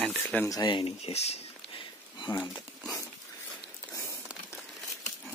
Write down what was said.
Andalan saya ini guys, mantap.